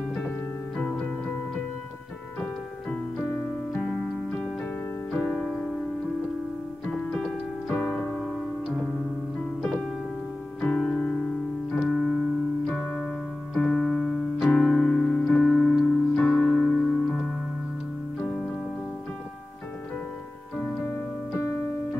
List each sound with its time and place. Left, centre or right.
0.7 s music: centre
3.2 s piano: left
3.7 s music: centre
7.2 s keyboard: left
10.6 s music: centre
11.7 s keyboard: centre
12.7 s keyboard: left
13.6 s electric piano: centre
15.8 s piano: centre
20.5 s keyboard: left